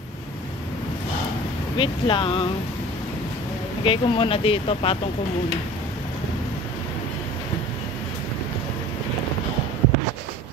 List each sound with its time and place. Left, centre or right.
1.8 s speech: left
3.8 s speech: left